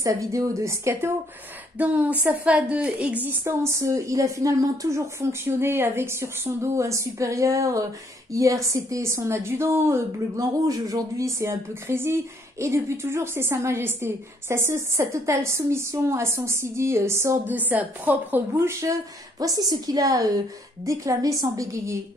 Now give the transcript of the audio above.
Sa vidéo de Scato. Dans sa fade existence, il a finalement toujours fonctionné avec sur son dos un supérieur. Hier, c'était son adjudant, bleu, blanc, rouge. Aujourd'hui, c'est un peu crazy. Et depuis toujours, c'est Sa Majesté. Sa totale soumission à son Sidi sort de sa propre bouche. Voici ce qu'il a déclamé sans bégayer.